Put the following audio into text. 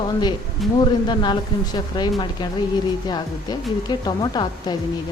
ಒಂದು 3ರಿಂದ 4 ನಿಮಿಷ ಫ್ರೈ ಮಾಡ್ಕೊಂಡ್ರೆ ಈ ರೀತಿ ಆಗುತ್ತೆ. ಇದಕ್ಕೆ ಟೊಮೊಟೊ ಹಾಕ್ತಾಯಿದ್ದೀನಿ ಈಗ.